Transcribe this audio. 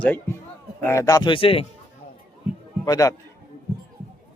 যাই। দাঁত হয়েছে? কয় দাঁত?